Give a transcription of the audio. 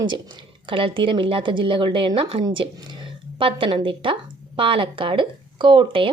5. കടൽ തീരമില്ലാത്ത ജില്ലകളുടെ എണ്ണം 5. പത്തനംതിട്ട, പാലക്കാട്, കോട്ടയം.